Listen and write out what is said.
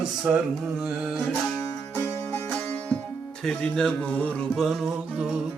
Sarmış, teline kurban oldum.